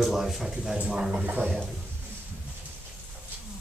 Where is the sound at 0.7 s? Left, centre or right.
Right.